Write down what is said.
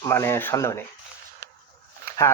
মানে সন্দেহ নেই। হ্যাঁ।